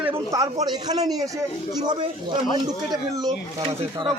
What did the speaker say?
এবং তারপর এখানে নিয়ে এসে কিভাবে মুন্ডু কেটে ফেললো সেই চিত্রটাও।